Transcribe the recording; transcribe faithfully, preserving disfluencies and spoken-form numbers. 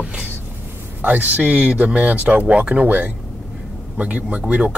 I see the man start walking away. Maguito.